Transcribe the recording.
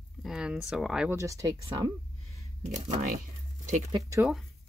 And so I will just take some and get my take a pick tool.